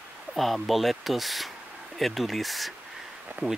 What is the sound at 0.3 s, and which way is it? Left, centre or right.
Speech, centre.